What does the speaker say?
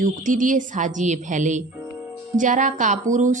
যুক্তি দিয়ে সাজিয়ে ফেলে। যারা কাপুরুষ।